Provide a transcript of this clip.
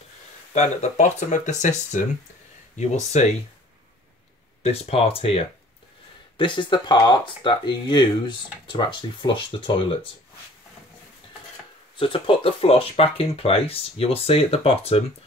Then at the bottom of the system, you will see this part here. This is the part that you use to actually flush the toilet. So to put the flush back in place, you will see at the bottom